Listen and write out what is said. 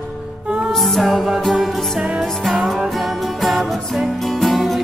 O Salvador do céu está olhando pra você.